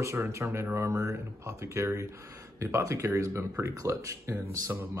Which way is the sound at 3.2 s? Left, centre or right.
Right.